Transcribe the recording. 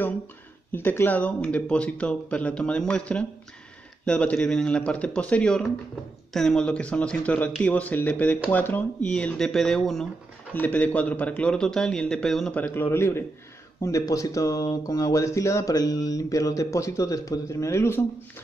El teclado, un depósito para la toma de muestra. Las baterías vienen en la parte posterior. Tenemos lo que son los cientos reactivos, el DPD4 y el DPD1. El DPD4 para cloro total y el DPD1 para cloro libre. Un depósito con agua destilada para limpiar los depósitos después de terminar el uso.